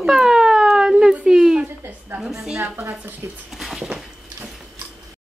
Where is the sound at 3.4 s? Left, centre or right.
Centre.